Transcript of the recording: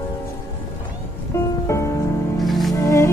(no speech)